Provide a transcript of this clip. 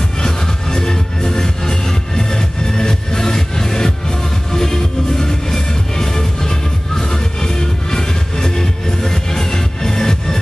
(no speech)